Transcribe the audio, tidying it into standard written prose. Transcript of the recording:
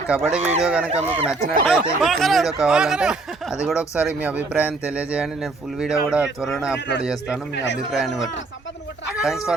Kabaddi video కనుక మీకు నచ్చినట్టయితే, ఇంకా ఫుల్ వీడియో కావాలంటే అది కూడా ఒకసారి మీ అభిప్రాయాన్ని తెలియజేయండి. నేను ఫుల్ వీడియో కూడా త్వరలోనే అప్లోడ్ చేస్తాను మీ అభిప్రాయాన్ని బట్టి. Thanks for.